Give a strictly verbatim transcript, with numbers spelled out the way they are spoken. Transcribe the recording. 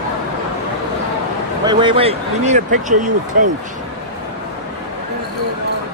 Wait, wait, wait. We need a picture of you with Coach.